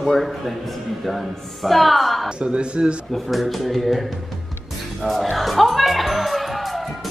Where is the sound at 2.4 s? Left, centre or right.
Right.